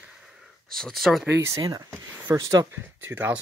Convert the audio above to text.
So let's start with Baby Santa. First up, 2000.